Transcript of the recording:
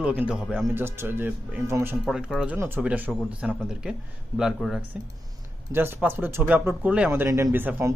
কিন্তু হবে। আমি জাস্ট যে ইনফরমেশন প্রোটেক্ট করার জন্য ছবিটা শো করতেছেন আপনাদেরকে, ব্লার করে রাখছি। জাস্ট পাসপোর্টের ছবি আপলোড করলে আমাদের Indian visa form.